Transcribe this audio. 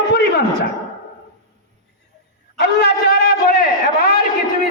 পরিমাণ চায়। আল্লাহ তাআলা বলে, এবার কি তুমি